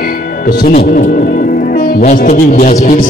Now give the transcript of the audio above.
तो सुनो, वास्तविक व्यासपीठ।